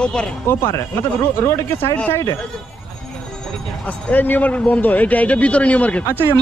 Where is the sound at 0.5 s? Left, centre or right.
Left.